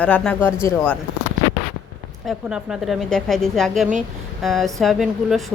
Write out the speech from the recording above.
রান্নাঘর 01। এখন আপনাদের আমি দেখাই দিয়েছি। আগে আমি সয়াবিনগুলো।